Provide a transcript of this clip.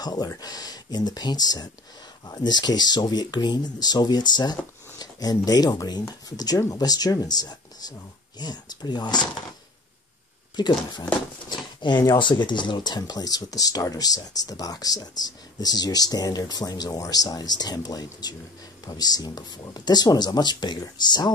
Color in the paint set. In this case, Soviet green in the Soviet set, and NATO green for the West German set. So, yeah, it's pretty awesome. Pretty good, my friend. And you also get these little templates with the starter sets, the box sets. This is your standard Flames of War size template that you've probably seen before. But this one is a much bigger.